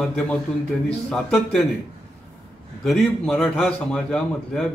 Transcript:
माध्यमातून त्यांनी सातत्याने गरीब मराठा समाजामधल्या.